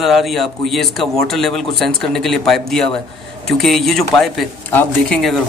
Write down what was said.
आ रही है आपको, ये इसका वाटर लेवल को सेंस करने के लिए पाइप दिया हुआ है, क्योंकि ये जो पाइप है आप देखेंगे अगर।